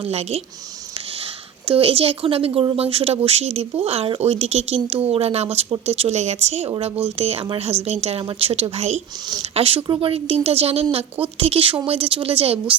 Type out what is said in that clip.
লাগে। তো এই যে এখন আমি গরুর মাংসটা বসিয়ে দিব, আর ওইদিকে কিন্তু ওরা নামাজ পড়তে চলে গেছে। ওরা বলতে আমার হাজব্যান্ড আর আমার ছোট ভাই। আর শুক্রবারের দিনটা জানেন না কোত্থেকে সময় যে চলে যায়।